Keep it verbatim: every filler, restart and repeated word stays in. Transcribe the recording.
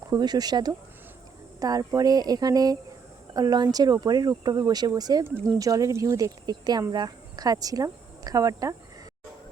খুবই সুস্বাদু। তারপরে এখানে লঞ্চের ওপরে রুফটপে বসে বসে জলের ভিউ দেখতে দেখতে আমরা খাচ্ছিলাম খাবারটা।